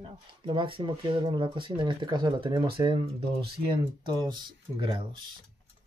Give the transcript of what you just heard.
Lo máximo que debe la cocina, en este caso la tenemos en 200 grados.